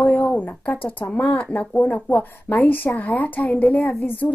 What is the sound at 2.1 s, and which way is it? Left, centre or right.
A woman's voice, left.